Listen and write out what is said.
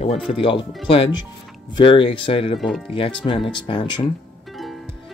I went for the Ultimate Pledge. Very excited about the X-Men expansion.